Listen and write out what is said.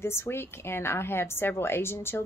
This week, and I have several Asian children.